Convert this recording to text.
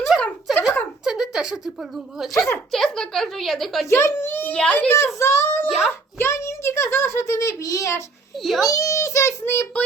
Це не те, що ти подумала. Чесно кажу, я не хотіла. Я не казала! Я Нінкі казала, що ти не п'єш. Місяць не.